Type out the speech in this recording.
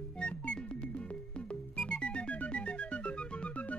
(no speech)